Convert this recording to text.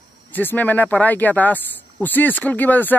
जिसमें मैंने पढ़ाई किया था, उसी स्कूल की वजह से।